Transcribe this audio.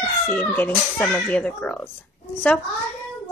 You see, I'm getting some of the other girls. So.